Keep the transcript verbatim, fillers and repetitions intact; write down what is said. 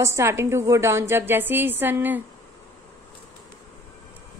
Starting to go down, जब जैसे ही सन।